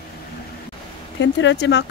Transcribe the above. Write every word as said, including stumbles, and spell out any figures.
텐트를 어찌 막.